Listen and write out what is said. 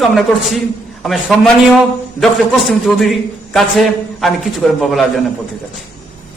কামনা করছি। আমি সম্মানীয় ডক্টর কস্তুরী চৌধুরীর কাছে আমি কিছু করে বলার জন্য বলতে চাচ্ছি।